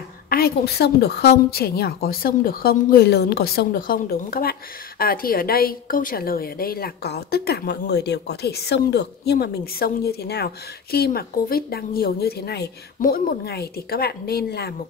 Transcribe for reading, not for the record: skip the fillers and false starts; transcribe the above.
Ai cũng xông được không? Trẻ nhỏ có xông được không? Người lớn có xông được không? Đúng không các bạn? Thì ở đây câu trả lời ở đây là có, tất cả mọi người đều có thể xông được. Nhưng mà mình xông như thế nào? Khi mà Covid đang nhiều như thế này, mỗi một ngày thì các bạn nên làm một